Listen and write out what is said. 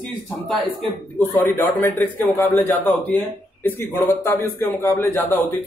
क्षमता इसके, sorry, dot matrix के मुकाबले ज्यादा होती है, इसकी गुणवत्ता भी उसके मुकाबले ज्यादा होती है।